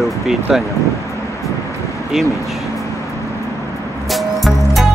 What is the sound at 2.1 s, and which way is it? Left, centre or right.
Speech, centre.